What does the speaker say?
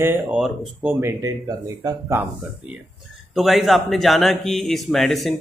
और उसको मेंटेन करने का काम करती है। तो गाइज आपने जाना कि इस मेडिसिन।